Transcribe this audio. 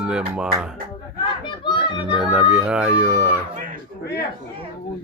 Нема. Не набігають.